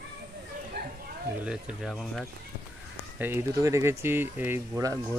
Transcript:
এগুলো হচ্ছে ড্রাগন গাছ। এই দুটোকে রেখেছি এই গোড়া।